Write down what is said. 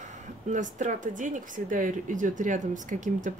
У нас трата денег всегда идет рядом с какими-то.